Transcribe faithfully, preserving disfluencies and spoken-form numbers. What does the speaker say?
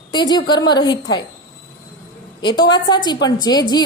તે જીવ કર્મ રહિત થાય, એ તો વાત સાચી, પણ જે જીવ